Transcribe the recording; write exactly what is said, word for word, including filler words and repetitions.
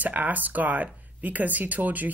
To ask God because he told you.